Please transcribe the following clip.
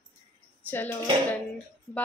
चलो then.